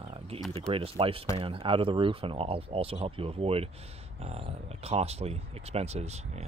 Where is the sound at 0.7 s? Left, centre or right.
Right.